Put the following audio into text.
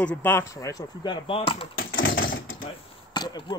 With boxing, right? So if you got a boxer, right? So if we're